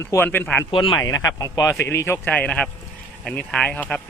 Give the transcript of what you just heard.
พวนเป็นผานพวนใหม่นะครับ ของปอเสรีโชคชัยนะครับ อันนี้ท้ายเขาครับ